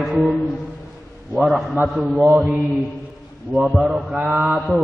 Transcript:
Warahmatullahi wabarakatuh.